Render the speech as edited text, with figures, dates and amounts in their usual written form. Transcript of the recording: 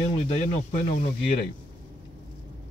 Krenuli da jednog po jednog nogiraju.